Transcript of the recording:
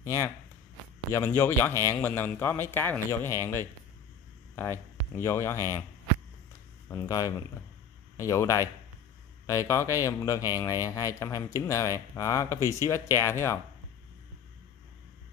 Nha. Giờ mình vô cái giỏ hàng mình là mình có mấy cái, mình vô giỏ hàng đi. Đây, mình vô cái giỏ hàng mình coi, mình ví dụ đây, đây có cái đơn hàng này 229 nè các bạn. Đó, có free ship extra thấy không?